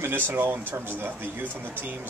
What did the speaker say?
Reminiscent at all in terms of the youth on the team?